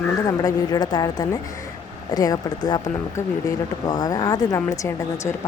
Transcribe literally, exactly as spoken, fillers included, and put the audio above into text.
നമ്മുടെ വീഡിയോയുടെ താഴെ തന്നെ രേഖപ്പെടുത്തുക. അപ്പം നമുക്ക് വീഡിയോയിലോട്ട് പോകാം. ആദ്യം നമ്മൾ ചെയ്യേണ്ടതെന്ന് വെച്ചാൽ ഒരു